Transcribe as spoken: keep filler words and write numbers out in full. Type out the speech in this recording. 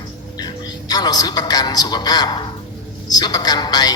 นะถ้าเราซื้อประกันสุขภาพ ซื้อประกันไป